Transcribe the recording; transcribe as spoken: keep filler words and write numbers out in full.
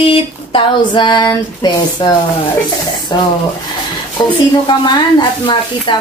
thousand pesos. So, kung sino ka man at makita